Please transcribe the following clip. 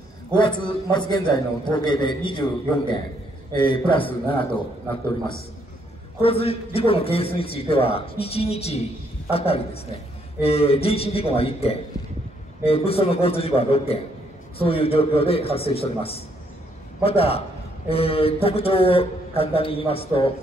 5月末現在の統計で24件、プラス7となっております。交通事故の件数については、1日あたりですね、人身事故が1件、物損の交通事故は6件、そういう状況で発生しております。また、特徴を簡単に言いますと、